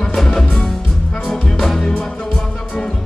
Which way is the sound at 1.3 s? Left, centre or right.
Centre.